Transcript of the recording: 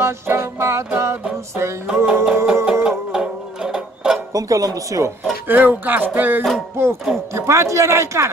A chamada do Senhor. Como que é o nome do senhor? Eu gastei o pouco que... Põe dinheiro aí, cara!